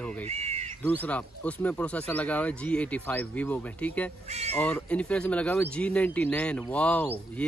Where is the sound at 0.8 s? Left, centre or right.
Centre.